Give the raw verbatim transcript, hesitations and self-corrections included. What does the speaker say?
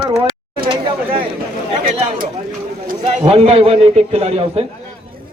One by one એક એક ખેલાડી આવશે.